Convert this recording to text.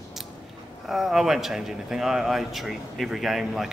I won't change anything. I treat every game like